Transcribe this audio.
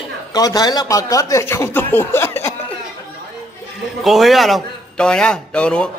Con thấy là bà cất ở trong tủ. Cô Huế à đâu? Cho nhá, cho con uống.